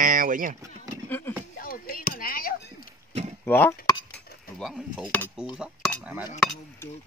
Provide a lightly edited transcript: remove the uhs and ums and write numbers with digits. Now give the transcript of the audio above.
វិញវ៉ វងភោកមួយពូសោះម៉ែ។